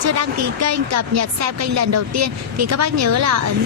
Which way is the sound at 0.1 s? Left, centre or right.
Right.